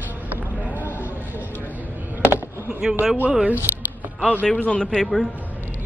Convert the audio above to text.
If they was. Oh, they was on the paper.